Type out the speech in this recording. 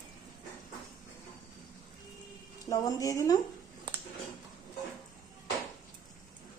লবণ দিয়ে দিলাম।